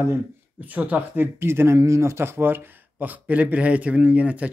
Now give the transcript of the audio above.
3 otaqdır, bir dənə min otaq var. Bax, belə bir həyət evinin yenə tək.